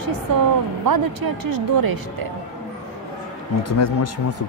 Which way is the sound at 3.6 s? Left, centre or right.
Left.